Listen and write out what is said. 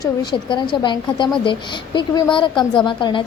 24 शेतकऱ्यांच्या बँक खात्यामध्ये पीक विमा रक्कम जमा करण्यात.